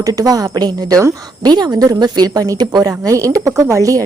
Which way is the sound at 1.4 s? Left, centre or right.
Right.